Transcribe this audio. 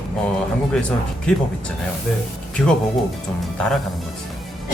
한국에서 K-pop 있잖아요. 네. 그거 보고 좀 따라가는 거 있어요.